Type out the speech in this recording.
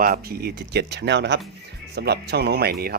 PE77 Channel นะครับสำหรับช่องน้องใหม่นี้ครับ